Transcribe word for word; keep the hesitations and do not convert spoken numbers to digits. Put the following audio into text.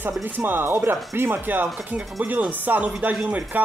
Essa belíssima obra-prima que a Caquinga acabou de lançar, novidade no mercado.